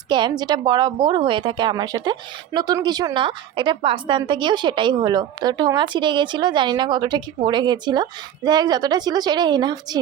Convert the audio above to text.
Scam, যেটা বরাবর হয়ে থাকে আমার সাথে, নতুন কিছু না। একটা পাস্তা আনতে গিয়েও সেটাই হলো। তো ঠোঙা ছিঁড়ে গেছিলো, জানি না কতটা কি পড়ে গেছিলো। যাই হোক, যতটা ছিল সেটা এনাফ ছিল।